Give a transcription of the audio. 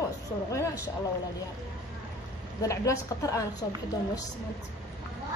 Waa isku soo noqonayna insha Allah walaalayaal. Dalac bilaash khatar aan kasoo bixi doono meeshaas maanta.